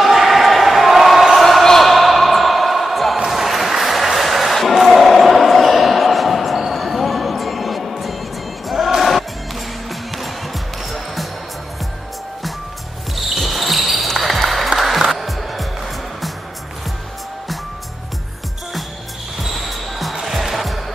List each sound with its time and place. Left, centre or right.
0.0 s basketball bounce: centre
1.3 s a sound: centre
3.3 s music: centre
13.3 s basketball bounce: centre
14.7 s applause: centre
15.0 s music: centre
19.5 s basketball bounce: centre